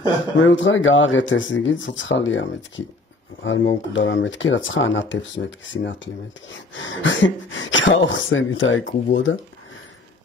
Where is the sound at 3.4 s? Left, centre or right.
Left.